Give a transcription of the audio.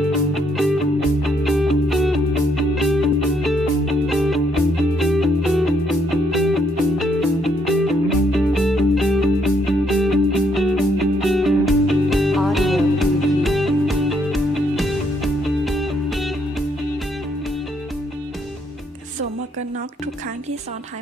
สวมหมวกกันน็อกทุกครั้งที่ซ้อนท้าย